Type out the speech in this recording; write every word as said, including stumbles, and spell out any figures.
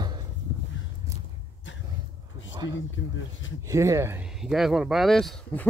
Pristine condition. Yeah, you guys want to buy this?